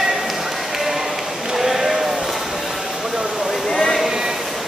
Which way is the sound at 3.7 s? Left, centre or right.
Centre.